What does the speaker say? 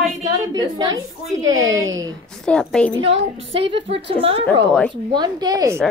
It's gotta be nice today. Stay up, baby. You know, save it for tomorrow. It's one day.